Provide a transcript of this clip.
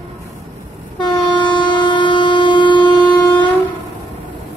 (no speech)